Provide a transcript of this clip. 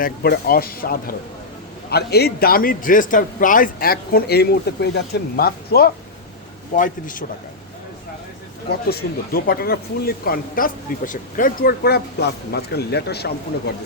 একবারে অসাধারণ। আর এই দামি ড্রেসটার প্রাইস এখন এই মুহূর্তে পেয়ে যাচ্ছেন মাত্র 3500 টাকা। কত সুন্দর দোপাটাটা, ফুললি কন্ট্রাস্ট, দুই পাশে কাট ওয়ার্ক করা, প্লাস মাঝখানে লেটার সম্পূর্ণ গর্জিয়াস।